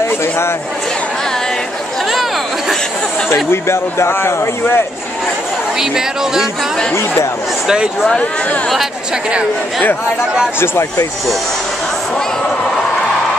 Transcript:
Say hi. Hi. Hello. Say WeBattle.com. Right, where you at? WeBattle.com. We Battle. Stage right? We'll have to check it out. Yeah. It's just like Facebook.